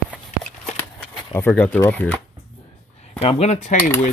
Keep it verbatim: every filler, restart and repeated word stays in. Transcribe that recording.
I forgot they're up here. Now I'm gonna tell you where.